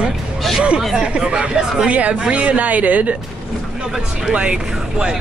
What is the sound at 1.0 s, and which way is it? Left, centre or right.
Speech, right.